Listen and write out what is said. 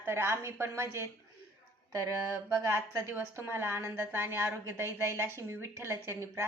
तर आम्ही पण मजेत. तर बघा, आजचा दिवस तुम्हाला आनंदाचा आणि आरोग्यदायी जाईल अशी मी विठ्ठलाचरणी.